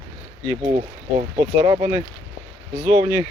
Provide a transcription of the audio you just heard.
І був поцарапаний ззовні.